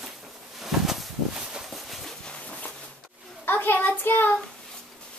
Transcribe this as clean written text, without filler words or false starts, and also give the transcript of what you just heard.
Okay, let's go.